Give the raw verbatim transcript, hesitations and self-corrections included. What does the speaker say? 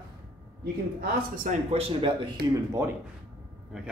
You can ask the same question about the human body. Okay.